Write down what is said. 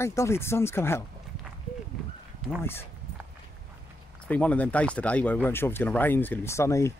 Hey, Dolly, the sun's come out. Nice. It's been one of them days today where we weren't sure if it was going to rain, it's going to be sunny.